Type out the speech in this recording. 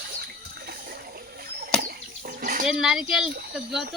এর নারকেল যত।